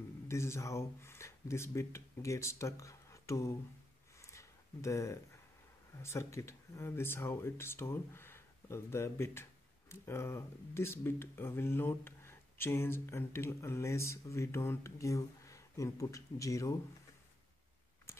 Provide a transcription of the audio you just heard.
This is how this bit gets stuck to the circuit. This is how it store the bit. This bit will not change until unless we don't give input 0.